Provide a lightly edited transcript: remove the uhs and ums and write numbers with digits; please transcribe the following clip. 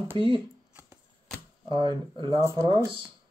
Ein Lapras.